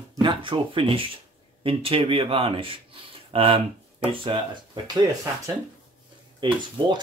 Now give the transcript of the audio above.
Natural finished interior varnish. It's a clear satin. It's water.